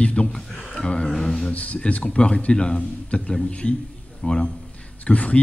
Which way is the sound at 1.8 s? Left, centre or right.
Left.